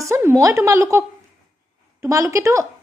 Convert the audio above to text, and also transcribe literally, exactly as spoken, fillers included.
মই তোমালোকক, তোমালোকেতো।